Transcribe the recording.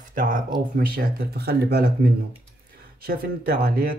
في تعب أو في مشاكل، فخلي بالك منه. شايف ان انت عليك.